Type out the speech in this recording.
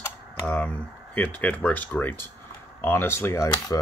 It works great. Honestly,